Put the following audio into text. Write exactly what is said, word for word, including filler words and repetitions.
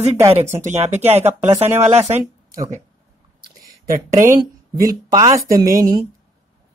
Direction, तो यहाँ पे क्या आएगा, प्लस आने वाला sign. Okay, the train will pass the man in.